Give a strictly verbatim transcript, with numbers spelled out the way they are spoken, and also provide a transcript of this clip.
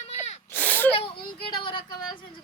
உங்ககிட்ட ஒரு அக்கா வேலை செஞ்சு.